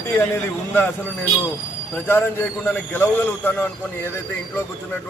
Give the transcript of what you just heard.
అనేది ఉందా, అసలు నేను ప్రచారం చేయకుండానే గెలవగలుగుతాను అనుకుని ఏదైతే ఇంట్లో కూర్చున్నటువంటి.